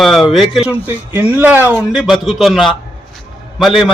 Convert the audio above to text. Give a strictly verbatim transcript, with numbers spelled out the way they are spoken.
Vehicles ఉంటే ఇంట్లో ఉండి బతుకుతున్నా మళ్ళీ.